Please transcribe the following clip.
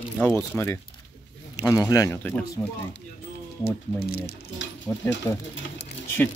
А вот, смотри. А ну, глянь вот эти. Вот смотри. Вот монетки. Вот это.